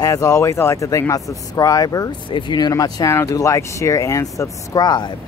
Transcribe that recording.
As always, I like to thank my subscribers. If you're new to my channel, do like, share, and subscribe.